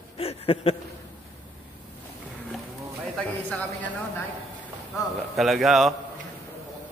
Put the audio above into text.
May tag-isa kaming ano, night. Oh. Talaga, oh.